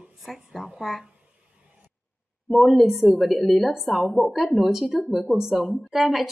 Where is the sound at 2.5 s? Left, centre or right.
Centre.